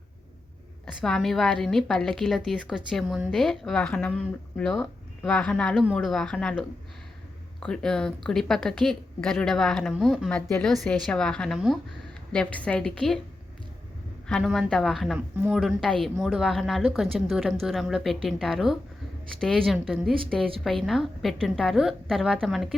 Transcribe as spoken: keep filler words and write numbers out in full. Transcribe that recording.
స్వామివారిని పల్లకీలో తీసుకొచ్చే ముందే వాహనంలో వాహనాలు మూడు వాహనాలు, కుడి పక్కకి గరుడ వాహనము, మధ్యలో శేష వాహనము, లెఫ్ట్ సైడ్కి హనుమంత వాహనం, మూడు ఉంటాయి. మూడు వాహనాలు కొంచెం దూరం దూరంలో పెట్టింటారు. స్టేజ్ ఉంటుంది, స్టేజ్ పైన పెట్టుంటారు. తర్వాత మనకి.